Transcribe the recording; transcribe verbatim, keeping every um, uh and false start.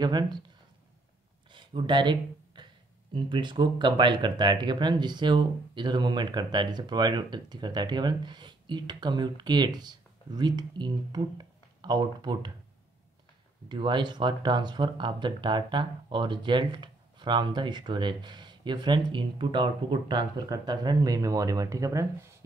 है फ्रेंड्स, वो direct inputs को कंपाइल करता है, ठीक है फ्रेंड्स, जिससे वो इधर मूवमेंट करता है, जिससे प्रोवाइड करता है, ठीक है friends. It communicates with input output device for transfer of the data और result from the storage. ये friends input output को ट्रांसफर करता है friend main memory में, ठीक है फ्रेंड।